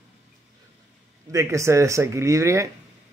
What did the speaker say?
De que se desequilibre.